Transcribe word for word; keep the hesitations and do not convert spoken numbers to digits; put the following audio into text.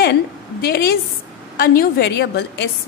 Then there is a new variable S.